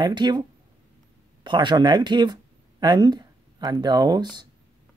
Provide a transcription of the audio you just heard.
Negative, partial negative, and those.